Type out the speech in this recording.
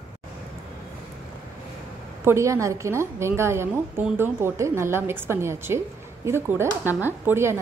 பொடியாக நறுக்கின வெங்காயமும் பூண்டும் போட்டு நல்லா மிக்ஸ் பண்ணியாச்சு. இது கூட நம்ம பொடியாக